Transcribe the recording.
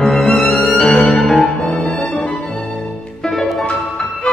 (no speech)